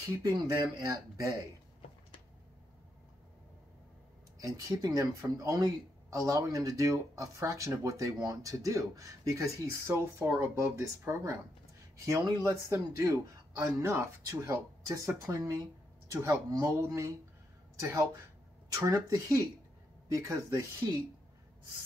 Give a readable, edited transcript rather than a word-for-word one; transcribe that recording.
Keeping them at bay and keeping them from only allowing them to do a fraction of what they want to do, because he's so far above this program. He only lets them do enough to help discipline me, to help mold me, to help turn up the heat, because the heat